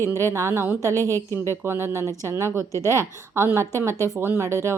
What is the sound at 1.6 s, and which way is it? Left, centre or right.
A woman's voice, right.